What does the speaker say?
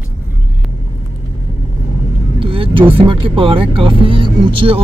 तो ये जोशीमठ के पहाड़ है, काफ़ी ऊंचे।